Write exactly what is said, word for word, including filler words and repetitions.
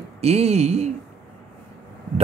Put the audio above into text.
এই।